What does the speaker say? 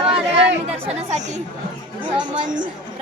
आलोय आम्ही दर्शनासाठी. मन.